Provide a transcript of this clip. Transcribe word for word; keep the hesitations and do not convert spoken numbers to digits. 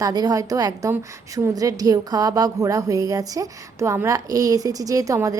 তাদের হয়তো একদম সমুদ্রের ঢেউ খাওয়া বা ঘোরা হয়ে গেছে। তো আমরা এই এসেছি যেহেতু আমাদের।